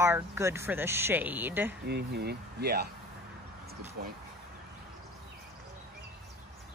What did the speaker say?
Are good for the shade. Mm-hmm. Yeah. That's a good point.